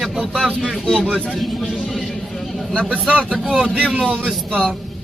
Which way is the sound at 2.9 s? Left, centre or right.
Right.